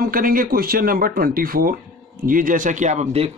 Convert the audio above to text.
हम करेंगे question number 24। ये जैसा कि आप देख